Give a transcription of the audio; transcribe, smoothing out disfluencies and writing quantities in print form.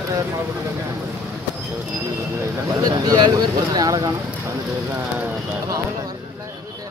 27 பேர் ஆளை காணும்.